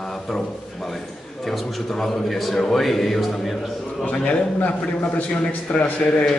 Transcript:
Pero vale, tenemos mucho trabajo que hacer hoy y ellos también. ¿Os añade una presión extra ser